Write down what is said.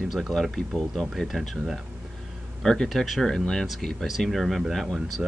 Seems like a lot of people don't pay attention to that. Architecture and landscape. I seem to remember that one, so